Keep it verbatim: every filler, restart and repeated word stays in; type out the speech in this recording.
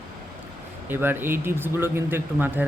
এবার এই টিপসগুলো কিন্তু একটু মাথায়।